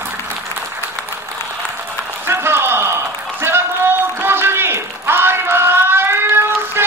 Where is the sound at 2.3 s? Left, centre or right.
Right.